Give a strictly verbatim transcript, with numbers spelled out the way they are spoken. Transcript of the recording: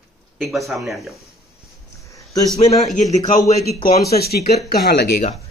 एक बार सामने आ जाओ। तो इसमें ना ये लिखा हुआ है कि कौन सा स्टिकर कहाँ लगेगा।